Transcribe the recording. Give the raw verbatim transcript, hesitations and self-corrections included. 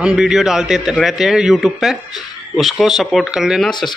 हम वीडियो डालते रहते हैं यूट्यूब पे, उसको सपोर्ट कर लेना।